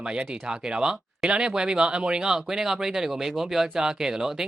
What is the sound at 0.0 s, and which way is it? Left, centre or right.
Speech, right.